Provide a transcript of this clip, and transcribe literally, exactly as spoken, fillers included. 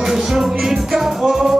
Ryżu i kawo.